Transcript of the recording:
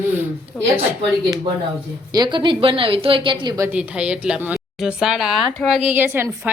એક જ પડીકીને બનાવજે. એકની જ બનાવી તોય કેટલી બધી થાય એટલામાં. જો 8:30 વાગી ગયા છે અને.